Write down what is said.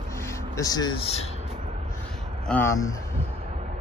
This is